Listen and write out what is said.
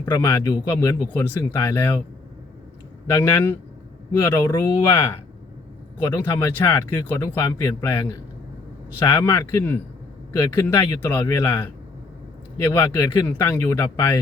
ประมาทอยู่ก็เหมือนบุคคลซึ่งตายแล้ว ดังนั้นเมื่อเรารู้ว่า กฎของธรรมชาติคือกฎของความเปลี่ยนแปลง สามารถเกิดขึ้นได้อยู่ตลอดเวลา เรียกว่าเกิดขึ้นตั้งอยู่ดับไป